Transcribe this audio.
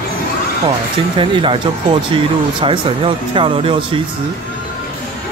哇，今天一来就破纪录，财神又跳了6、7只。